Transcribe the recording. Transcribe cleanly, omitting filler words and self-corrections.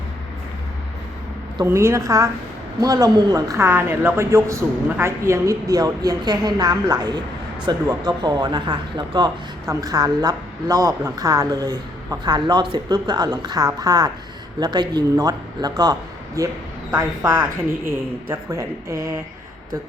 ตรงนี้นะคะ เมื่อเรามุงหลังคาเนี่ยเราก็ยกสูงนะคะ เอียงนิดเดียวเอียงแค่ให้น้ำไหลสะดวกก็พอนะคะ แล้วก็ทำคานรับรอบหลังคาเลย พอคานรอบเสร็จปุ๊บก็เอาหลังคาพาด แล้วก็ยิงน็อตแล้วก็เย็บใต้ฝ้าแค่นี้เอง จะแขวนแอร์จะ